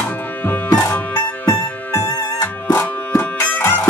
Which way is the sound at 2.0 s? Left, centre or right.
Left.